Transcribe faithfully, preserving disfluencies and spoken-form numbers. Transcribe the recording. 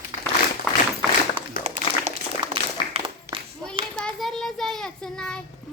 मले बाजारला जायचं नाही.